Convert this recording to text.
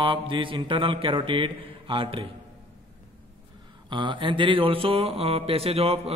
Of this internal carotid artery. And there is also a passage of